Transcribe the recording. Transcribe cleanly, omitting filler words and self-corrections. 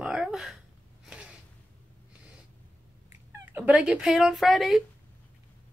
Tomorrow. But I get paid on Friday.